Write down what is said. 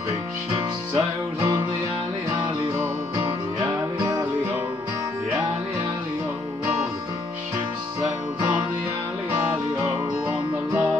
Big ship sails on the alley, alley, oh, the alley, alley, oh, the alley, alley, oh, oh, the big ship sails on the alley, alley, oh, on the